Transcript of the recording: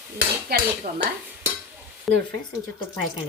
ಕೆಳಗೆ ಇಟ್ಕೊಂಬ. ನೋಡಿ ಫ್ರೆಂಡ್ಸ್, ಒಂಚೂರು ತುಪ್ಪ ಹಾಕೊಂಡು.